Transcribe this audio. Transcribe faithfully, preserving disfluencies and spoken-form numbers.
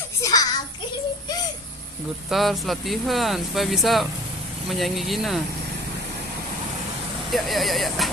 Sakit. Gurta harus latihan supaya bisa menyaingi Gina. Ya, ya, ya, ya.